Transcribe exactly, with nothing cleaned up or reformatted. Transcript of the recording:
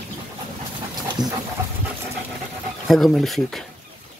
Olha como ele fica.